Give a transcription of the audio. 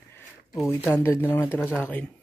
Oh, 800 na lang natira sa akin.